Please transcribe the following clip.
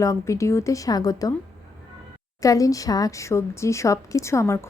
Blog ভিডিওতে স্বাগতম। কালীন শাক সবজি সব কিছু আমার।